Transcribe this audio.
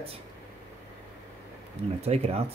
I'm going to take it out.